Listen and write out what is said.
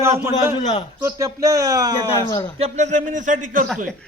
गाव म्हणलं, बाजूला. तो त्या टायमाला. आपल्या जमिनीसाठी करतोय.